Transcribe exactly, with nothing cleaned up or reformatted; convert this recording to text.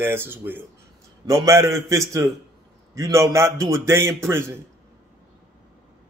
Ass as well. No matter if it's to, you know, not do a day in prison.